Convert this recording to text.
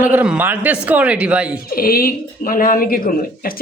Maltese quality ভাই। এই মানে আমি কি করবো, এর।